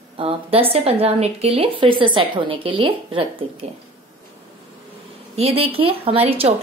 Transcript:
10 से 15 मिनट के लिए फिर से सेट होने के लिए रख देंगे। ये देखिए हमारी